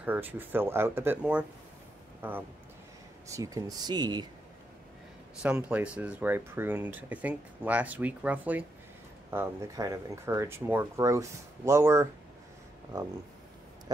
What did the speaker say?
Her to fill out a bit more. So you can see some places where I pruned, I think last week roughly, to kind of encourage more growth lower.